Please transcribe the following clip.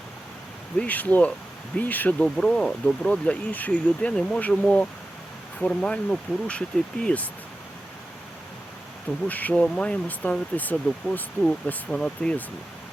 Вийшло більше добро для іншої людини, можемо формально порушити піст, тому що маємо ставитися до посту без фанатизму.